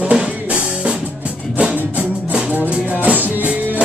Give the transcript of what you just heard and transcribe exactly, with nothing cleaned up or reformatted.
Donde tú no podías ir.